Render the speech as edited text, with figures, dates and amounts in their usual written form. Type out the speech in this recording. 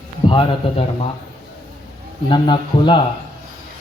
ಭಾರತ ಧರ್ಮ, ನನ್ನ ಕುಲ.